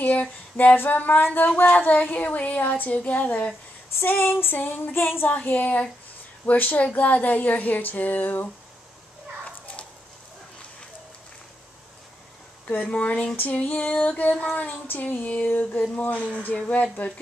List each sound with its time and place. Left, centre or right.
0.0 s speech: left
3.9 s a sound: left
4.6 s speech: left
4.9 s a sound: left
5.3 s speech: left
12.6 s speech: left